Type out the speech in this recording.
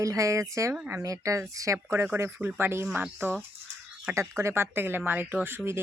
হয়ে গেছে। আমি একটা শেপ করে করে ফুল পাড়ি, মা তো হঠাৎ করে পারতে গেলে মার একটু অসুবিধে।